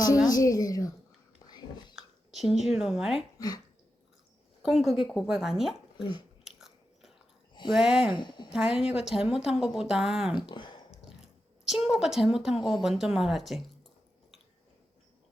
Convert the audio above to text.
진실대로. 진실로 말해? 그럼 그게 고백 아니야? 응. 왜 다현이가 잘못한 거보다 친구가 잘못한 거 먼저 말하지?